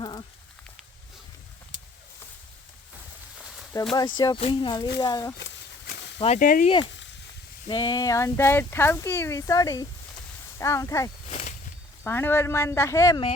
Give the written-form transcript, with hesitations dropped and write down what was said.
હા, તો બસ જો ભીના લીલા વાઢે રહીએ ને અંધાર ઠાવકી એવી સડી કામ થાય. ભાણવડ માનતા હે મેં.